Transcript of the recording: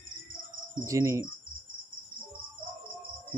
যিনি।